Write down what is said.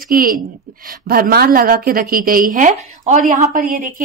की भरमार लगा के रखी गई है। और यहाँ पर ये देखिए।